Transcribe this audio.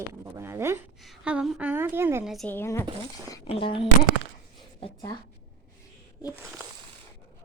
ചെയ്യാൻ പോകുന്നത്. അപ്പം ആദ്യം തന്നെ ചെയ്യുന്നത് എന്താണെന്ന് വെച്ചാൽ ഈ